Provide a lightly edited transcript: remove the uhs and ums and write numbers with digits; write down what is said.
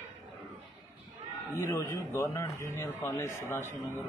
ఈరోజు government junior college Sadashivnagar.